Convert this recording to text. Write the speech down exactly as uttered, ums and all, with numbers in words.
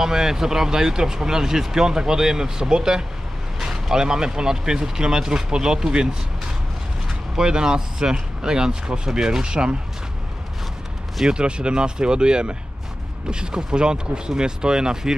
Mamy co prawda jutro, przypominam, że dzisiaj jest piątek, ładujemy w sobotę, ale mamy ponad pięćset kilometrów podlotu, więc po jedenastce elegancko sobie ruszam. I jutro o siedemnastej ładujemy. Tu wszystko w porządku, w sumie stoję na firmie.